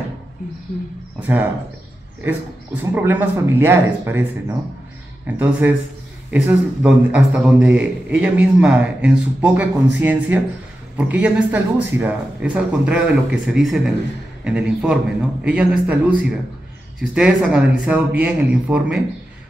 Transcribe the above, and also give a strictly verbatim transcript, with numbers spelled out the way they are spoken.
Uh-huh. O sea, es, son problemas familiares, parece, ¿no? Entonces, eso es donde, hasta donde ella misma, en su poca conciencia, porque ella no está lúcida, es al contrario de lo que se dice en el, en el informe, ¿no? Ella no está lúcida. Si ustedes han analizado bien el informe,